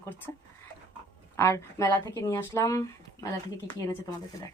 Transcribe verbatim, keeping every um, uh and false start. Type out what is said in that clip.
করছে। আর মেলা থেকে নিয়ে আসলাম, মেলা থেকে কি কি এনেছে তোমাদেরকে দেখ।